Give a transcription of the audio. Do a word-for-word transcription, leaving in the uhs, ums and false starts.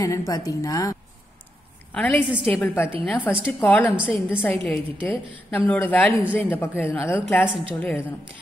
என்னன்னு பார்த்தீங்கன்னா, analysis table பார்த்தீங்கன்னா ஃபர்ஸ்ட் காலம்ஸை இந்த சைடில் எழுதிட்டு நம்மளோட வேல்யூஸை இந்த பக்கம் எழுதணும், அதாவது கிளாஸ் இன்டர்வல் எழுதணும்.